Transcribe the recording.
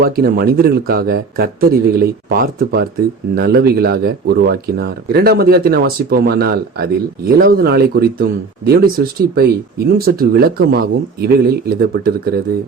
உருவாக்கின மனிதர்களுக்காக கர்த்தர் இவைகளை பார்த்து பார்த்து நல்லவைகளாக உருவாக்கினார். இரண்டாம் அதிகாரத்தை நாம் வாசிப்போமானால் அதில் ஏழாவது நாளை குறித்தும் தேவனுடைய சிருஷ்டிப்பை இன்னும் சற்று விளக்கமாகவும் இவைகளில் எழுதப்பட்டிருக்கிறது.